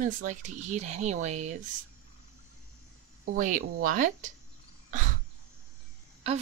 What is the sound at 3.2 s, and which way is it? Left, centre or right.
Speech, right.